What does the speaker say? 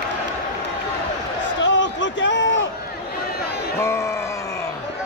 Stoke, look out! Oh.